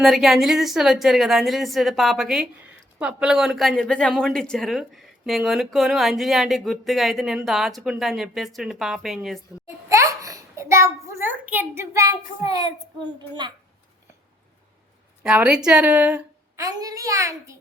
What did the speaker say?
అందరికి అంజలి సిస్టర్లు వచ్చారు కదా, అంజలి సిస్టర్ అయితే పాపకి పప్పులు కొనుక్కో అని చెప్పేసి అమౌంట్ ఇచ్చారు. నేను కొనుక్కోను, అంజలి ఆంటీ గుర్తుగా అయితే నేను దాచుకుంటా అని చెప్పేసి చూడండి పాప ఏం చేస్తుంది. అయితే డబ్బులు కిడ్ బ్యాంక్ వేసుకుంటున్నా. ఎవరు ఇచ్చారు? అంజలి ఆంటీ.